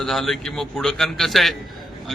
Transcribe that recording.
झालं की मग पुढं, कारण कसं आहे.